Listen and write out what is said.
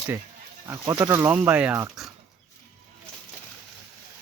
আর কতটা লম্বা এই আখ।